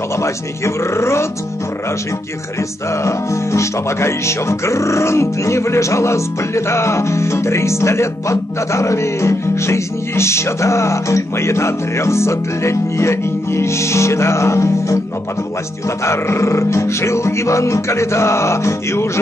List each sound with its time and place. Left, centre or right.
0.2 s speech: left
3.0 s speech: left
16.0 s speech: left